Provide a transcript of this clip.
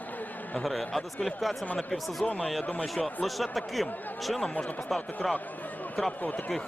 Гри. А дискваліфікаціями на півсезону, я думаю, що лише таким чином можна поставити крапку у таких.